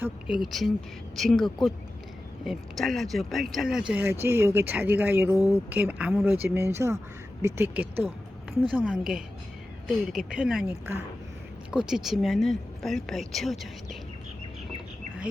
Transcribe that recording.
여기 진 거 꽃 잘라줘. 빨리 잘라줘야지 여기 자리가 이렇게 아물어지면서 밑에 게 또 풍성한 게 또 이렇게 편하니까 꽃이 지면은 빨리빨리 치워줘야 돼.